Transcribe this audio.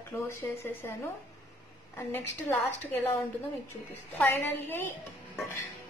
Close చేసేసాను. And next లాస్ట్కి ఎలా ఉంటుందో మీకు చూపిస్తాను. ఫైనల్లీ.